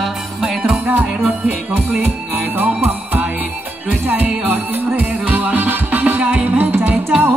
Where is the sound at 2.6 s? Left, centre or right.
Right.